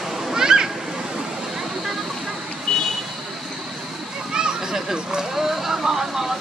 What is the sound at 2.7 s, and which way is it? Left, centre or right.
Vehicle, left.